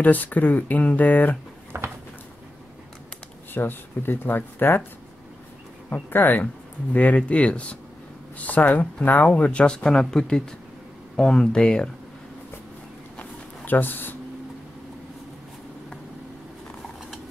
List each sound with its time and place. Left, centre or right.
0.0 s speech: left
1.7 s a sound: right
3.5 s speech: left
6.0 s speech: left
9.3 s speech: left
9.8 s speech: centre
13.2 s a sound: left